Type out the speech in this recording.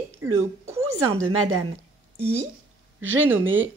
Le cousin de Madame I, j'ai nommé.